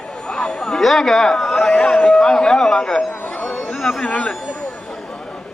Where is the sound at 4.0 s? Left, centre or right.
Centre.